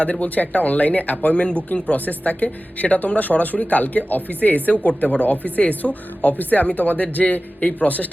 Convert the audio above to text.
তাদের বলছে একটা অনলাইনে appointment booking process থাকে, সেটা তোমরা সরাসরি কালকে অফিসে এসেও করতে পারো। অফিসে এসো, অফিসে আমি তোমাদের যে এই প্রসেসটা।